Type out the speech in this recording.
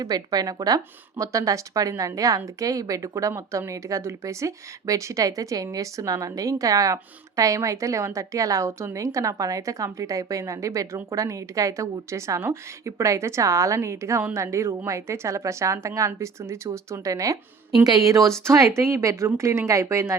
Bed పైన కూడా మొత్తం డస్ట్ పడిందండి. అందుకే ఈ బెడ్ కూడా మొత్తం నీట్గా దులిపేసి బెడ్షీట్ అయితే చేంజ్ చేస్తున్నానండి. ఇంకా టైం అయితే 11:30 అలా అవుతుంది. ఇంకా నా పని అయితే కంప్లీట్ అయిపోయిందండి. బెడ్రూమ్ కూడా నీట్గా అయితే ఊడ్చేసాను. ఇప్పుడైతే చాలా నీట్గా ఉందండి రూమ్ అయితే, చాలా ప్రశాంతంగా అనిపిస్తుంది చూస్తుంటేనే. ఇంకా ఈ రోజుతో అయితే ఈ బెడ్రూమ్ క్లీనింగ్ అయిపోయిందండి.